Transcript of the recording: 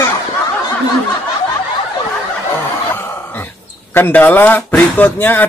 Kendala berikutnya.